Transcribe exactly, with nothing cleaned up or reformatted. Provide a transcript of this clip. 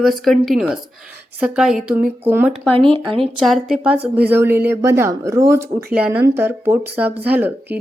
दिवस कंटिन्युअस सकाळी तुम्ही कोमट पाणी आणि चार ते पाच भिजवलेले बदाम रोज उठल्यानंतर पोट साफ झालं की.